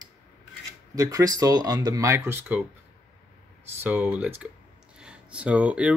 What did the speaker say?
the crystal on the microscope. So let's go. So here